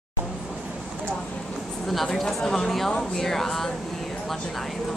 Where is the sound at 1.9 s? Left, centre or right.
Centre.